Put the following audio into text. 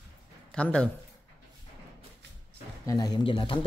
Thám tường. Này là hiện giờ là thám.